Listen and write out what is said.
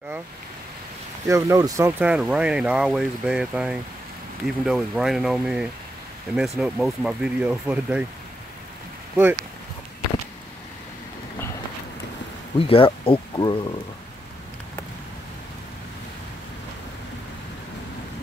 You ever notice sometimes the rain ain't always a bad thing, even though it's raining on me and messing up most of my video for the day. But we got okra.